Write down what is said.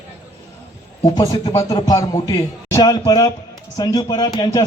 उपस्थिती मात्र फार मोठी आहे. विशाल परब, संजू परब यांच्या.